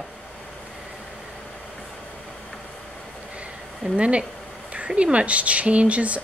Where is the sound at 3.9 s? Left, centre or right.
Right.